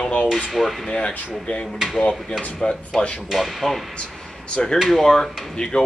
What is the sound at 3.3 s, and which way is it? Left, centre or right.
Speech, centre.